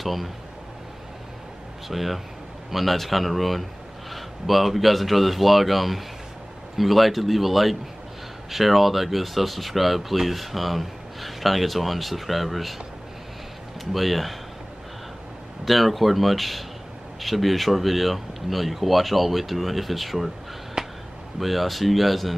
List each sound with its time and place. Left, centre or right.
0.0 s speech: centre
1.9 s speech: centre
13.9 s speech: centre
15.6 s speech: centre
20.8 s a sound: centre
21.4 s speech: centre